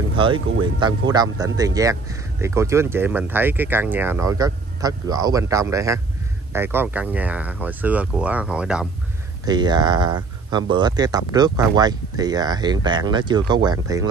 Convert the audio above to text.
Thới của huyện Tân Phú Đông, tỉnh Tiền Giang. Thì cô chú anh chị mình thấy cái căn nhà nội thất gỗ bên trong đây ha. Đây có một căn nhà hồi xưa của hội đồng. Thì hôm bữa cái tập trước Khoa quay thì hiện trạng nó chưa có hoàn thiện.